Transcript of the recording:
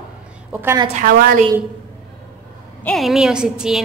وكانت حوالي يعني 160.